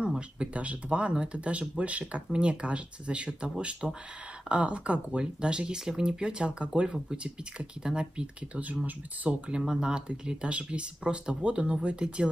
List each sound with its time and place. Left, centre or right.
0.0 s speech: right
8.8 s speech: right
9.6 s speech: centre